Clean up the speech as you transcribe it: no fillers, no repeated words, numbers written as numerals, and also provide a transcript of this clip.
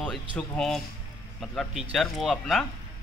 इच्छुक हों मतलब टीचर, वो अपना।